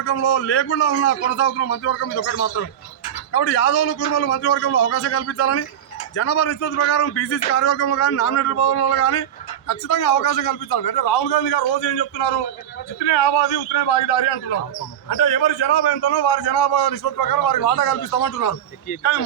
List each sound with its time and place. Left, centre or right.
0.0 s a man's voice: left
10.5 s a man's voice: left